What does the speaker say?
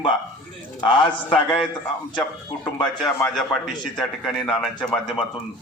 आज तागायत आमच्या कुटुंबाच्या माझ्या पाठीशी त्या ठिकाणी नानांच्या माध्यमातून.